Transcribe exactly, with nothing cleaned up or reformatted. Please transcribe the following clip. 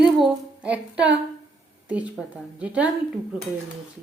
দেবো একটা তেজপাতা, যেটা আমি টুকরো করে নিয়েছি।